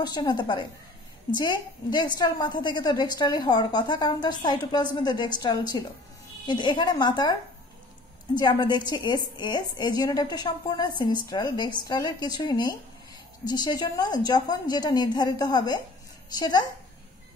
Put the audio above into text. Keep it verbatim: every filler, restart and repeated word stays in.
Question হতে পারে যে ডেক্সট্রাল মাথা থেকে তো ডেক্সট্রালই হওয়ার কথা, কারণ তার সাইটোপ্লাজমে তো ডেক্সট্রাল ছিল, কিন্তু এখানে মাথার যে আমরা দেখছি এস এস, এই জিনোটাইপটা সম্পূর্ণ সিনিস্ট্রাল, ডেক্সট্রালের কিছুই নেই। সেজন্য যখন যেটা নির্ধারিত হবে সেটা।